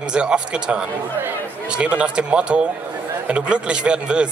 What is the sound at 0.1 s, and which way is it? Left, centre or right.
Speech, centre.